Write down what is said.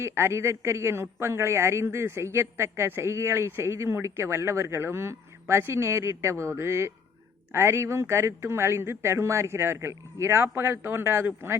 அறிதற்கரிய நுட்பங்களை அறிந்து செய்யத்தக்க செய்கைகளை செய்து முடிக்க வல்லவர்களும் பசி நேரிட்ட போது அறிவும் கருத்தும் அழிந்து தடுமாறுகிறார்கள். இராப்பகல் தோன்றாது.